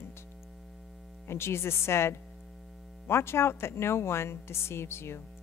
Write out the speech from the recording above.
And Jesus said, "Watch out that no one deceives you.